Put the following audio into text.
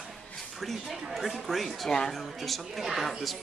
Pretty great. Yeah. You know, there's something about this.